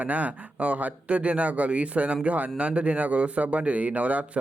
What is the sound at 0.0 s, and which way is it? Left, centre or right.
Speech, right.